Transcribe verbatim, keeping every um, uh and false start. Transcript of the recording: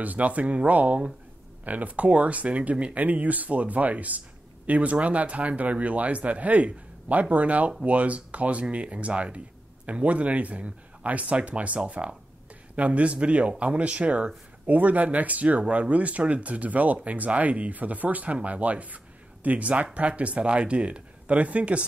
Was nothing wrong. And of course, they didn't give me any useful advice. It was around that time that I realized that, hey, my burnout was causing me anxiety. And more than anything, I psyched myself out. Now in this video, I wanna share over that next year where I really started to develop anxiety for the first time in my life, the exact practice that I did that I think is